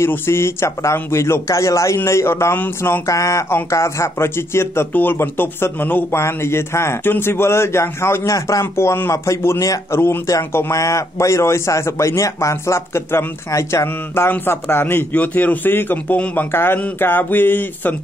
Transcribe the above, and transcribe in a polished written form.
រុស្ស៊ីចាប់ផ្ដើមវាយលុក។ ការិយាល័យនៃឧត្តមស្នងការអង្គការសហប្រជាជាតិទទួលបន្ទុកសិទ្ធិមនុស្សបាននិយាយថា ជនស៊ីវិលយ៉ាងហោចណាស់5024នាក់ រួមទាំងកុមារ343នាក់បានស្លាប់គិតត្រឹមថ្ងៃច័ន្ទដើមសប្តាហ៍នេះ។ យោធារុស្ស៊ីកំពុងបង្កើនការវាយសន្